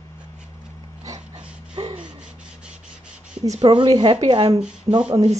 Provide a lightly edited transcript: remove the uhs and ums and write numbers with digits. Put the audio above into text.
He's probably happy I'm not on his